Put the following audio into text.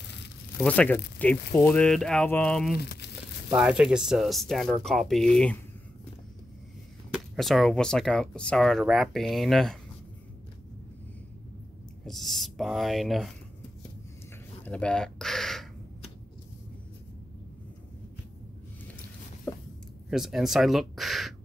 It looks like a gatefolded album, but I think it's a standard copy. I saw it was like a sorry the wrapping. It's a spine and the back. Here's the inside look.